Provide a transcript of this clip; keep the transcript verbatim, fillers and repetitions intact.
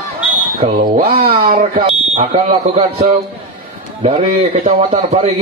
Keluar akan lakukan serve dari Kecamatan Parigi.